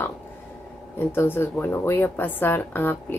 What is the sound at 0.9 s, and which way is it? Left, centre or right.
A woman's voice, left.